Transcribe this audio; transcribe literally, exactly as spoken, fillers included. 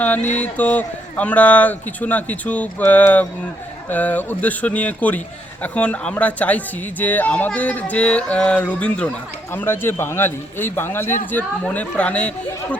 তো আমরা কিছু না কিছু আহ, উম, আহ, উদ্দেশ্য নিয়ে করি। এখন আমরা চাইছি যে আমাদের যে আহ, রবীন্দ্রনাথ, আমরা যে বাঙালি, এই বাঙালির যে মনে প্রাণে।